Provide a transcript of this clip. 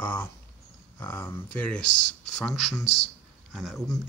Are various functions einer